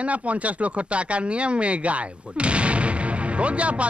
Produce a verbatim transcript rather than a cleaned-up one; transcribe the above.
না পঞ্চাশ লক্ষ টাকা নিয়ে মেয়ে গায়েব হলো। সোজা।